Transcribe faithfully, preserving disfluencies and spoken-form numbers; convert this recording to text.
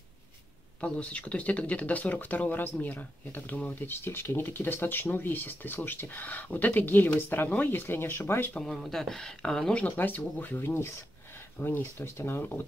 Полосочка. То есть это где-то до сорок второго размера. Я так думаю, вот эти стильчики. Они такие достаточно увесистые. Слушайте, вот этой гелевой стороной, если я не ошибаюсь, по-моему, да, нужно класть обувь вниз. Вниз. То есть она вот.